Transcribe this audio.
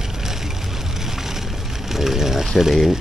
Thì xe điện.